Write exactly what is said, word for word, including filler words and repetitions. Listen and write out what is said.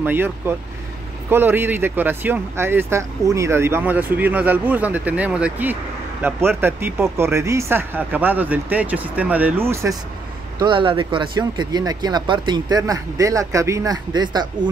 Mayor colorido y decoración a esta unidad. Y vamos a subirnos al bus, donde tenemos aquí la puerta tipo corrediza, acabados del techo, sistema de luces, toda la decoración que tiene aquí en la parte interna de la cabina de esta unidad.